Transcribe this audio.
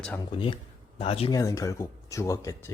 장군이 나중에는 결국 죽었겠지.